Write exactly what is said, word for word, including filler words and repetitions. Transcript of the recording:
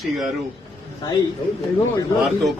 గారు వారితో.